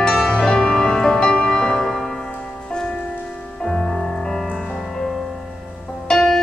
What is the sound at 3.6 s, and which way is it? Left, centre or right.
Music, left.